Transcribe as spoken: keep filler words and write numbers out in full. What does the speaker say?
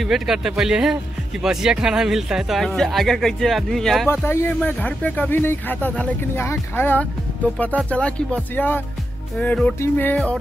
Wait करते पहले है कि बसिया खाना मिलता है, तो ऐसे आगे कैसे आदमी यहाँ। बताइए, मैं घर पे कभी नहीं खाता था, लेकिन यहाँ खाया तो पता चला कि बसिया रोटी में और।